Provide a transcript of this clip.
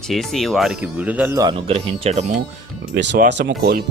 చేసి వారికి విడుదలలు అనుగ్రహించడము, విశ్వాసము.